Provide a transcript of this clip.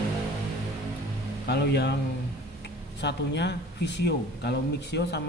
Kalau yang satunya Visio, kalau Mixio sama